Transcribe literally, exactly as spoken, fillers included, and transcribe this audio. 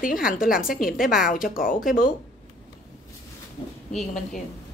Tiến hành tôi làm xét nghiệm tế bào cho cổ cái bướu. Nghiêng bên kia.